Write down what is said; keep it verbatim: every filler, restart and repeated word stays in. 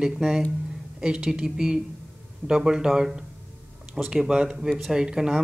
लिखना है H T T P double dot, उसके बाद वेबसाइट का नाम।